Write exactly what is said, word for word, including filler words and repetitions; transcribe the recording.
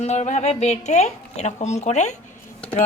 সুন্দরভাবে বেটে এরকম করে।